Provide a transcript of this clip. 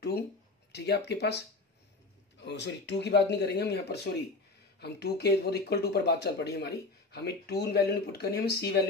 2, ठीक है आपके पास, सॉरी 2 की बात नहीं करेंगे हम यहाँ पर, सॉरी हम 2 के वो इक्वल 2 पर बात चल पड़ी हमारी, हमें 2 वैल्यू नहीं पुट करनी, हमें सी वैल्यू।